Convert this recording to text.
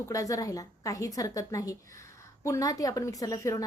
तुकडा जर राहिला काहीच हरकत नाही. पुन्हा ती आपण मिक्सरला फिरवणार.